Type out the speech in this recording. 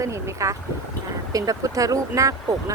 อนๆเห็นไหมคะ เป็นพระพุทธรูปนาคปกนะ